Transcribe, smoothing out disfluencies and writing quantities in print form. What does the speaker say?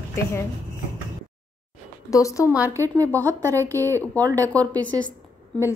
सकते हैं। दोस्तों, मार्केट में बहुत तरह के wall decor pieces मिलते।